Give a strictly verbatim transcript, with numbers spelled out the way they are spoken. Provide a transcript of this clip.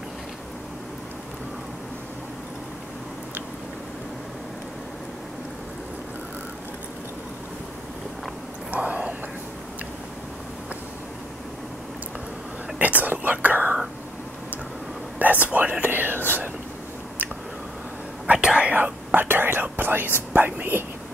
Um, it's a liquor. That's what it is. And I try out, I tried a place by me.